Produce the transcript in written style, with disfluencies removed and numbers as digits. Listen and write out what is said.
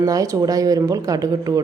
നന്നായി ചൂടായി വരുമ്പോൾ കടുക് ഇട്ട്.